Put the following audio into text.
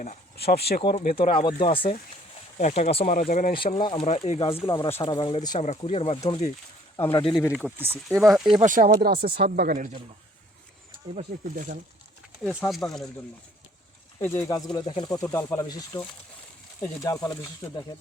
না, সব শেকড় ভেতরে আবদ্ধ আছে, একটা গাছও মারা যাবে না ইনশাল্লাহ। আমরা এই গাছগুলো আমরা সারা বাংলাদেশে আমরা কুরিয়ার মাধ্যম দিয়ে আমরা ডেলিভারি করতেছি। এবার এ পাশে আমাদের আছে ছাদ বাগানের জন্য। এ পাশে একটু দেখেন, এই ছাদ বাগানের জন্য এই যে এই গাছগুলো দেখেন কত ডালপালা বিশিষ্ট, এই যে ডালপালা বিশিষ্ট দেখেন।